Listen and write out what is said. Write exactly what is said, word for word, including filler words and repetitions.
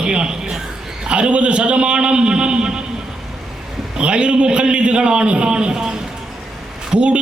അറുപത് ശതമാനം ഗൈർ മുഖല്ലിദുകളാണ്. കൂടുതൽ.